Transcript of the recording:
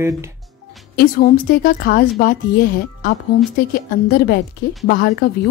इस home stay का खास बात यह है, आप होम स्टे के अंदर बैठ के बाहर का व्यू।